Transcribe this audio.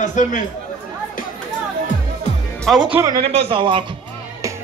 Nasemini. Akukhuluma nonembeza wakho.